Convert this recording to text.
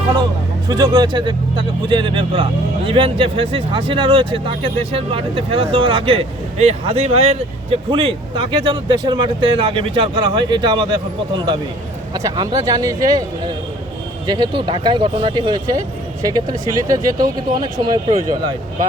এখনও সুযোগ রয়েছে যে তাকে খুঁজে এনে বের করা। ইভেন যে ফ্যাসিস্ট হাসিনা রয়েছে তাকে দেশের মাটিতে ফেরত দেওয়ার আগে এই হাদি ভাইয়ের যে খুনি তাকে যেন দেশের মাটিতে এনে আগে বিচার করা হয়, এটা আমাদের এখন প্রথম দাবি। আচ্ছা, আমরা জানি যে যেহেতু ঢাকায় ঘটনাটি হয়েছে সেক্ষেত্রে সিলেটে যেতেও কিন্তু অনেক সময় প্রয়োজন বা।